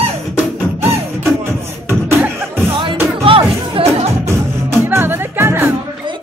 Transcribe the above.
Jawel, want ik ken 'm.